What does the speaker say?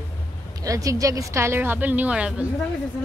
এটা জিগজ্যাগ স্টাইলের হবে, নিউ অ্যারাইভেল।